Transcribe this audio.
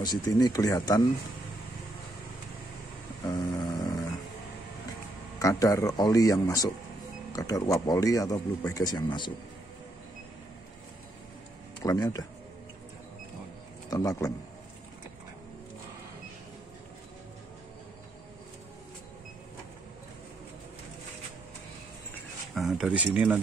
City ini kelihatan kadar oli yang masuk, kadar uap oli atau blow by gas yang masuk. Klemnya ada? Tanpa klem. Nah, dari sini nanti.